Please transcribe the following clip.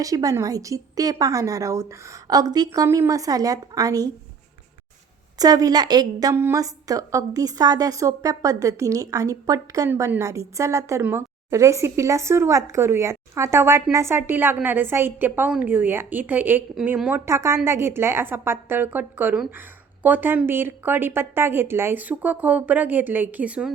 कशी बनवायची ते पाहणार आहोत. अगदी कमी मसाल्यात आणि चवीला एकदम मस्त, अगदी साध्या सोप्या पद्धतीने आणि पटकन बनणारी. चला तर मग रेसिपीला सुरुवात करूयात. आता वाटणासाठी लागणारं साहित्य पाहून घेऊया. इथं एक मी मोठा कांदा घेतलाय, असा पातळ कट करून. कोथिंबीर, कढीपत्ता घेतलाय, सुकं खोबरं घेतलंय खिसून.